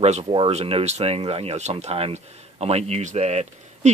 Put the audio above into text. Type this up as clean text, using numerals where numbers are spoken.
Reservoirs and those things, you know, sometimes I might use that.